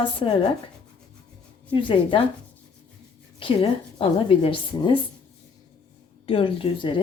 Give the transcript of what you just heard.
Bastırarak yüzeyden kiri alabilirsiniz. Görüldüğü üzere.